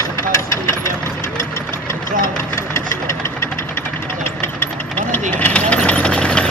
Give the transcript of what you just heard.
Because the drawings wouldn't show. But one of the